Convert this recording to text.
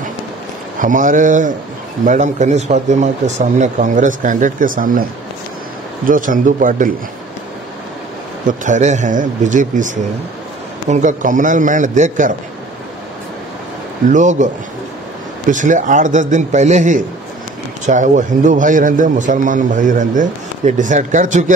हमारे मैडम कनीज़ फातिमा के सामने, कांग्रेस कैंडिडेट के सामने जो चंदू पाटिल जो ठहरे हैं बीजेपी से, उनका कम्युनल माइंड देखकर लोग पिछले 8-10 दिन पहले ही, चाहे वो हिंदू भाई रहते, मुसलमान भाई रहते, ये डिसाइड कर चुके।